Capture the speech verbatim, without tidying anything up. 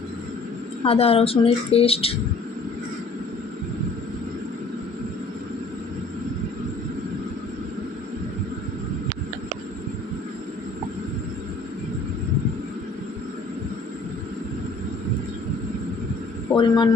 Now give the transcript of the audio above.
আদা রসুনের পেস্ট। পরিমাণ।